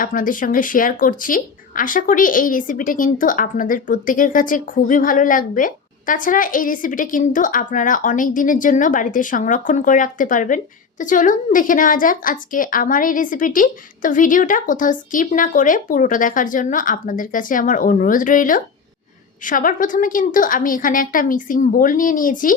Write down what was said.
আপনাদের সঙ্গে শেয়ার করছি। আশা করি এই রেসিপিটা কিন্তু আপনাদের প্রত্যেকের কাছে খুবই ভালো লাগবে। তাছাড়া এই রেসিপিটা কিন্তু আপনারা অনেক দিনের জন্য বাড়িতে সংরক্ষণ করে রাখতে পারবেন। তো চলুন দেখে নেওয়া যাক আজকে আমার এই রেসিপিটি। তো ভিডিওটা কোথাও স্কিপ না করে পুরোটা দেখার জন্য আপনাদের কাছে আমার অনুরোধ রইল। সবার প্রথমে কিন্তু আমি এখানে একটা মিক্সিং বোল নিয়ে নিয়েছি।